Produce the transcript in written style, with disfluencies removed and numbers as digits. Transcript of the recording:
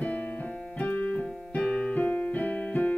(no speech)